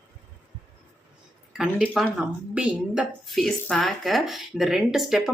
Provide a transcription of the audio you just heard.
கண்டிப்பாக நம்பி இந்த ஃபேஸ் பேக்கை இந்த 2 ஸ்டெப்பை.